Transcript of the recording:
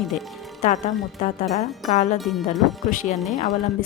ಇದೆ. ತಾತ ಮುತ್ತಾತರ ಕಾಲದಿಂದಲೂ ಕೃಷಿಯನ್ನೇ ಅವಲಂಬಿಸಿ.